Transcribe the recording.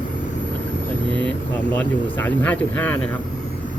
ตอนนี้ความร้อนอยู่ 35.5 นะครับ